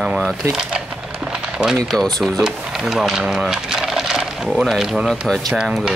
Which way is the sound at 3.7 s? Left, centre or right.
Centre.